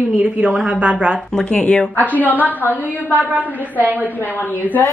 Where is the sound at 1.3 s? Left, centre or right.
Centre.